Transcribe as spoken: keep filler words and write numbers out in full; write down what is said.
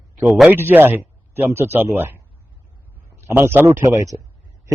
किंवा वाईट जे आहे ते आमचं चालू आहे, आम्हाला चालू ठेवायचं. हे.